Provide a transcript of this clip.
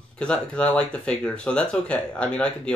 Because I like the figure, so that's okay. I mean, I can deal.